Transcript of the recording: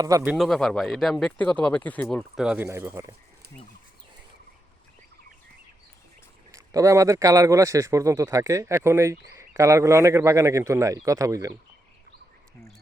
তার ভিন্ন ব্যাপার ভাই, এটা আমি ব্যক্তিগতভাবে কিছুই বলতে রাজি নাই ব্যাপারে। তবে আমাদের কালারগুলো শেষ পর্যন্ত থাকে। এখন এই কালারগুলো অনেকের বাগানে কিন্তু নাই, কথা বুঝলেন।